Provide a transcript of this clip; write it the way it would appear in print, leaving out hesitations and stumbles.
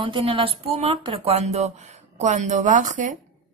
Aún tiene la espuma, pero cuando baje.